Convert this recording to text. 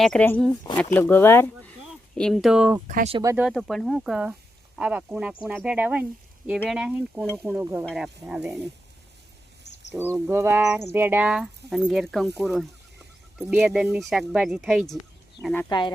એક રહી આટલો ગવાર. એમ તો ખાસો બધો હતો, પણ હું કે આવા કૂણા કૂણા ભેડા હોય ને એ વેણ્યા હી ને કૂણો કૂણો ગવાર આપણે આ વેણી. તો ગવાર, ભેડા અને ઘેર કંકુરો, તો બે દનની શાકભાજી થઈ ગઈ. અને આ કાયરા.